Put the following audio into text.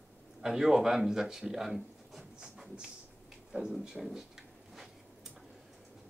And U of m is actually m. It hasn't changed.